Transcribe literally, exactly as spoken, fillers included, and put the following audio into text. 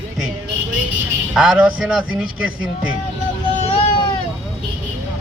আর অচেনা জিনিসকে চিনতে।